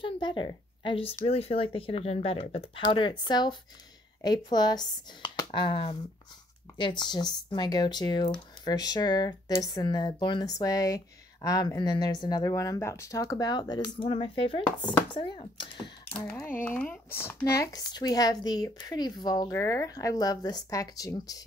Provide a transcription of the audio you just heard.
Done better. I just really feel like they could have done better. But the powder itself, A plus. It's just my go-to for sure. This and the Born This Way. And then there's another one I'm about to talk about that is one of my favorites. So yeah. All right. Next, we have the Pretty Vulgar. I love this packaging too.